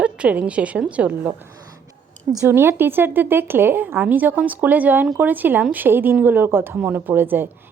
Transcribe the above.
Training session চললো। Junior টিচারদের দেখলে আমি যখন স্কুলে জয়েন করেছিলাম সেই দিনগুলোর কথা মনে পড়ে যায়।